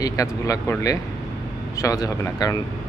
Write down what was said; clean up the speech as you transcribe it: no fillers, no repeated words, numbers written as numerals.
এই কাজগুলো করলে সহজে হবে না, কারণ